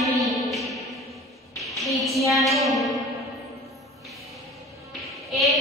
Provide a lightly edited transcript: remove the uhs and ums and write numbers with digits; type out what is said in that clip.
ત્રિજ્યાનું.